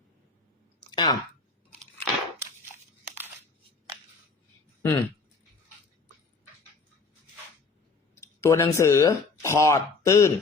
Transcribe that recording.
อ้าว ตัวหนังสือถอดตื้น